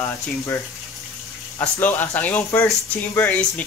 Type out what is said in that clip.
chamber. As long as ang imong first chamber is.